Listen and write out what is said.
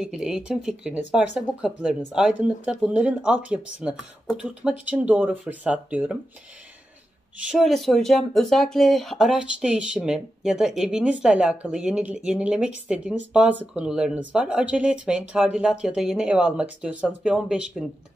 İlgili eğitim fikriniz varsa bu kapılarınız aydınlıkta. Bunların altyapısını oturtmak için doğru fırsat diyorum. Şöyle söyleyeceğim, özellikle araç değişimi ya da evinizle alakalı yenilemek istediğiniz bazı konularınız var. Acele etmeyin. Tadilat ya da yeni ev almak istiyorsanız bir 15 gün.